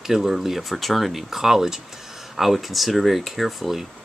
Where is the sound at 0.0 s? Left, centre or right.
Centre.